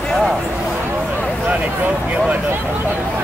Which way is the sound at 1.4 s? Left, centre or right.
Right.